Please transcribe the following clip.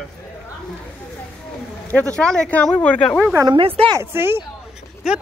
If the trolley had come, we were gonna miss that. See? Good.